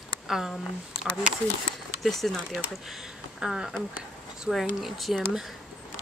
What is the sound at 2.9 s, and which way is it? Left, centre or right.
Speech, centre.